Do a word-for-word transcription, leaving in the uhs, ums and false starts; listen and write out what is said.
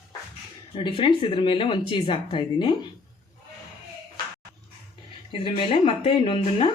ನೋಡಿ ಫ್ರೆಂಡ್ಸ್, ಇದ್ರ ಮೇಲೆ ಒಂದು ಚೀಸ್ ಹಾಕ್ತಾಯಿದ್ದೀನಿ. ಇದ್ರ ಮೇಲೆ ಮತ್ತೆ ಇನ್ನೊಂದನ್ನು.